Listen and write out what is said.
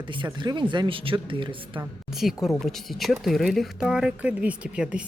50 гривень замість 400. В цій коробочці 4 ліхтарики, 250.